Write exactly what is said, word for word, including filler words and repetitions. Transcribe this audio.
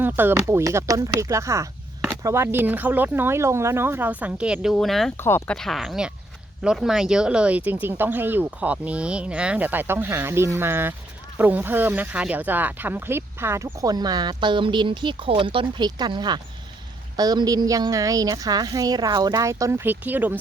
เติมปุ๋ยกับต้นพริกแล้วค่ะ เพราะว่าดินเขาลดน้อยลงแล้วเนาะเราสังเกตดูนะ ขอบกระถางเนี่ย ลดมาเยอะเลยจริง ๆ ต้องให้อยู่ขอบนี้นะ เดี๋ยวต่ายต้องหาดินมาปรุงเพิ่มนะคะ เดี๋ยวจะทำคลิปพาทุกคนมาเติมดินที่โคนต้นพริกกันค่ะ เติมดินยังไงนะคะ ให้เราได้ต้นพริกที่อุดม